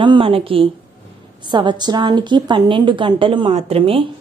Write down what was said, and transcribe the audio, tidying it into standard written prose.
మనకి సంవత్సరానికి 12 గంటలు మాత్రమే.